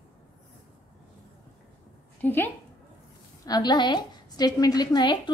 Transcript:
ठीक है, अगला है स्टेटमेंट लिखना है।